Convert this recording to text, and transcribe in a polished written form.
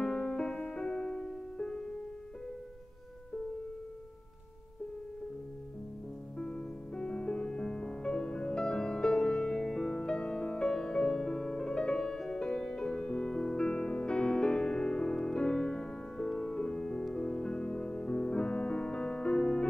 (no speech)